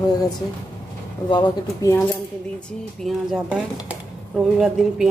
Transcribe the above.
হয়ে গেছে। ওর বাবাকে একটু পেঁয়াজ আনতে দিয়েছি, পেঁয়াজ আদা। রবিবার দিন পেঁয়াজ।